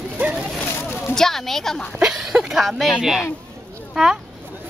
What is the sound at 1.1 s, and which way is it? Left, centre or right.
Speech, centre.